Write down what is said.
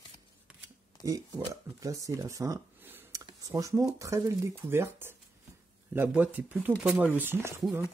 Et voilà, donc là c'est la fin. Franchement, très belle découverte. La boîte est plutôt pas mal aussi, je trouve, hein.